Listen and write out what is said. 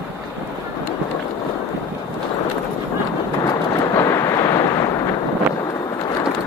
(no speech)